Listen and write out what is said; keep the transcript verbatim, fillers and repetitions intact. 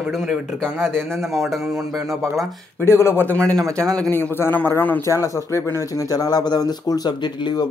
விடுமுறை விட்டுருக்காங்க. அது எந்தெந்த மாவட்டங்கள் ஒன் பை ஒன்னாக பார்க்கலாம். வீடியோக்குள்ளே போகிறதுக்கு முன்னாடி நம்ம சேனலுக்கு நீங்கள் புதுசாக மறக்காம நம்ம சேனலை சப்ஸ்கிரைப் பண்ணி வச்சுங்க சேனலாக. அப்போ தான் வந்து school subject leave.